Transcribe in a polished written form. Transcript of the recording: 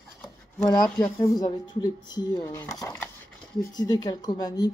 Voilà, puis après vous avez tous les petits décalcomanies.